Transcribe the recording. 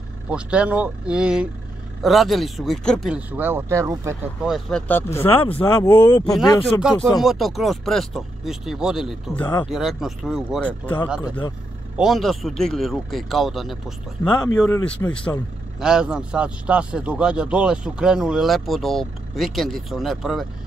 Pošteno i radili su ga i krpili su ga, evo te rupe, to je sve tad krpilo. Znam, o, pa bio I nakon kako je sam to stalno. motokros prestao, vi ste i vodili to, direktno struju gore, to znate. Tako, da. Onda su digli ruke i kao da ne postoji. Znam, jurili smo ih stalno. Ne znam sad šta se događa, dole su krenuli lepo do vikendice, ne prve.